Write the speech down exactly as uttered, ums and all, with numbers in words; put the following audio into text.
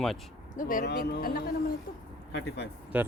Much? No, very big. Ang laki naman ito. thirty-five.